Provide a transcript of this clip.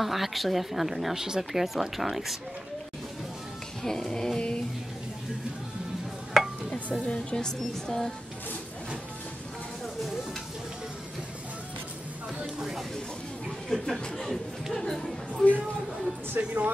Oh, actually, I found her now. She's up here at the electronics. Okay. That's adjusting stuff.